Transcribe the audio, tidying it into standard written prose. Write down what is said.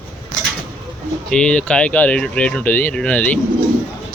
ఏ కాయక rate ఉంటుంది, rate అనేది.